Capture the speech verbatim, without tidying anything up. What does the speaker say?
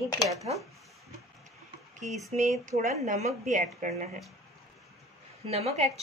किया था कि इसमें थोड़ा नमक भी ऐड करना है। नमक।